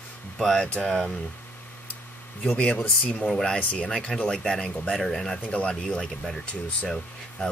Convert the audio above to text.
But you'll be able to see more what I see, and I kind of like that angle better, and I think a lot of you like it better too. So.